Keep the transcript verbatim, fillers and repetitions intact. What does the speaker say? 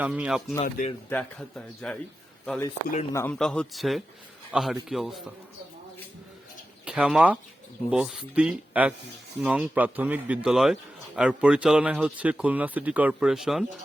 আমি আপনাদের দেখাতে যাই তাহলে স্কুলের নামটা হচ্ছে, আহার কি অবস্থা, খেমা বস্তি এক নং প্রাথমিক বিদ্যালয়। আর পরিচালনায় হচ্ছে খুলনা সিটি কর্পোরেশন।